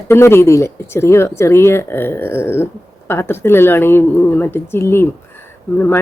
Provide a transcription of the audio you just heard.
പറ്റുന്ന രീതിയിൽ ചെറിയ ചെറിയ പാത്രത്തിലെല്ലാം ആണെങ്കിൽ മറ്റേ ചില്ലിയും.